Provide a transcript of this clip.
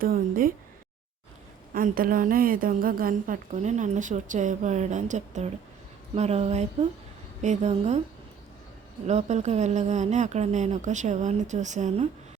ఉంది. అంతలోనే ఈ దొంగ గన్ పట్టుకుని నన్ను షూట్ చేయబోయాడు అని చెప్తాడు. మరోవైపు ఈ దొంగ లోపలికి వెళ్ళగానే అక్కడ నేను ఒక శవాన్ని చూశాను.